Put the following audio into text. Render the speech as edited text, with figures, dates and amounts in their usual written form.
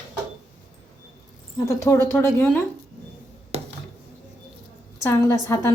आता थोडं थोडं घेऊन चांगलाच हातानं.